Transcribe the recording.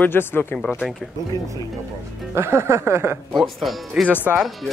We're just looking, bro, thank you. Looking free, no problem. Pakistan. Is a star?